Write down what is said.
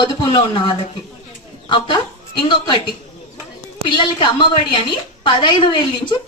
పొదుపులో ఉన్న వాళ్ళకి. ఇంకొకటి పిల్లలకి అమ్మబడి అని 15,000 నుంచి